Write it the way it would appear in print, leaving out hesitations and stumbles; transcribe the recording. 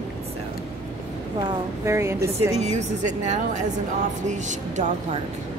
So. Wow, very interesting. The city uses it now as an off-leash dog park.